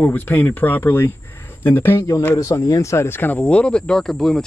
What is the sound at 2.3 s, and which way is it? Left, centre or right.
Speech, left.